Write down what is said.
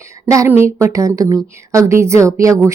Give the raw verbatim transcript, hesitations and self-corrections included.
धार्मिक पठण, तुम्ही अगदी जप या गोष्टी.